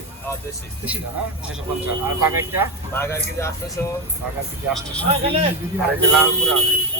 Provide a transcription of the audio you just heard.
দেশি। দেশিটা না? 650। আর বাগাইটা? বাগার কেজি 800। বাগার কেজি 800। আর এই যে লাল কুড়াল?